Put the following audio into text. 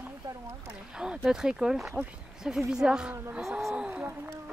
Pas loin quand même. Oh, notre école. Oh putain, ça fait bizarre. Non mais ça ressemble plus à rien.